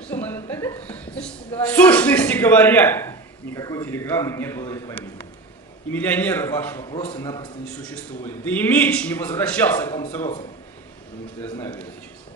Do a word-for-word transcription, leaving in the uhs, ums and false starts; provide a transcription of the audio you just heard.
Что момент тогда? В сущности говоря... В сущности говоря, никакой телеграммы не было и в помине. И миллионера вашего просто-напросто не существует. Да и Митч не возвращался к вам с розами. Потому что я знаю, где он сейчас.